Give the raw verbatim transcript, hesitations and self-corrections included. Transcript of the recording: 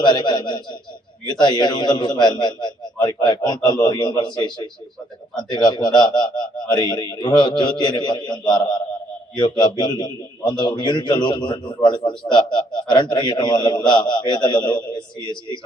రూపాయలకి అందించి మిగతా ఏడు వందల రూపాయలని వారి అకౌంట్లలో రీయింబర్స్ చేసే పథకం. అంతేకాకుండా మరి గృహ జ్యోతి అనే పథకం ద్వారా ఈ యొక్క బిల్లులు వంద యూనిట్ల లోపు ఉన్నటువంటి వాళ్ళకి ఉచిత కరెంటు ఇవ్వటం వల్ల కూడా పేదలలో, ఎస్సీ, ఎస్టీ.